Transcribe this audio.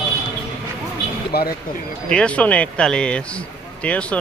1341, 1300.